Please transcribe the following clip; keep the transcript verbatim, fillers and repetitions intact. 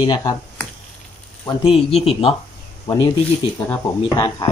นี่นะครับ วันที่ยี่สิบเนาะวันนี้วันที่ยี่สิบนะครับ ผมมีตามขาย